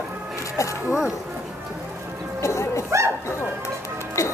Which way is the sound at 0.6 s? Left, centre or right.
Left.